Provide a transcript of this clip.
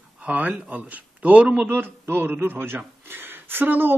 hal alır. Doğru mudur? Doğrudur hocam. Sıralı